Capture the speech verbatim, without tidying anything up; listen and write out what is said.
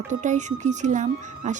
এতটাই সুখী ছিলাম। আর।